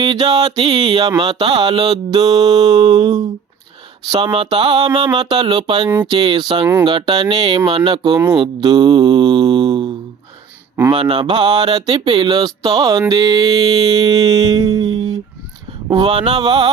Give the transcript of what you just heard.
జాతీయ మతాలొద్దు, సమతా మమతలు పంచే సంఘటనే మనకు ముద్దు. మన భారతి పిలుస్తోంది వనవా.